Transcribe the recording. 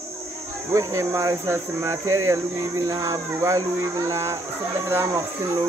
Wixii maaragtaas material lagu iibin lahaa, buugaag lagu iibin lahaa, saddexdaa maqsin loogu.